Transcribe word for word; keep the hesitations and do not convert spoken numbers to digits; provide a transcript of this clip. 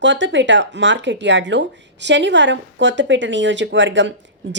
Kothapeta market యార్డ్లో శనివారం కొత్తపేట నియోజకవర్గం.